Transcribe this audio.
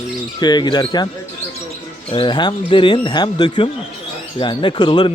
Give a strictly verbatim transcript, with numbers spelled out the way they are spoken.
Köye giderken. E, hem derin hem döküm. Yani ne kırılır.